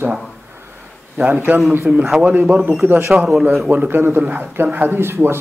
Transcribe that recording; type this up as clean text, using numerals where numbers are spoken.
يعني كان من حوالي برضو كده شهر ولا كان حديث في.